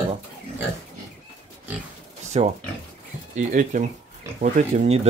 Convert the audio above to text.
Все. И этим, вот этим не